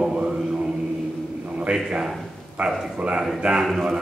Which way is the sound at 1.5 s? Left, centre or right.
Right.